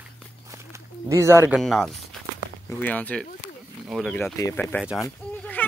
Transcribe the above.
These are गन्नाज। देखो यहाँ से वो लग जाती है पहचान।